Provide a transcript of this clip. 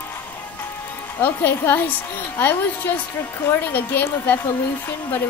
Okay, guys, I was just recording a game of Evolution, but it